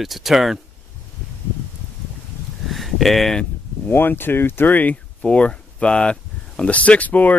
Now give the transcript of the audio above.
It's a turn. And 1, 2, 3, 4, 5. On the sixth board.